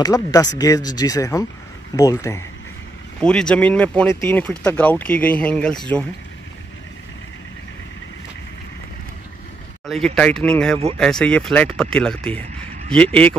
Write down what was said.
मतलब 10 गेज जिसे हम बोलते हैं। पूरी ज़मीन में 2.75 फीट तक ग्राउट की गई हैं एंगल्स जो हैं। की टाइटनिंग है वो ऐसे ये फ्लैट पत्ती लगती है, ये एक।